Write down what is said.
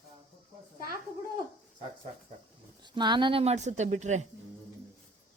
ಸಾಕು ಬಿಡು. ಸಾಕು ಸಾಕು ಸಾಕು. ಸ್ನಾನನೇ ಮಾಡಿಸುತ್ತೆ ಬಿಟ್ರೆ.